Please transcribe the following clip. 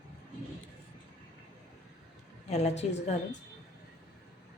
याला चीज घालून.